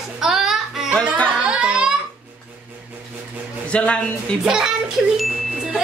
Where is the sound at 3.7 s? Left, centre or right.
Centre.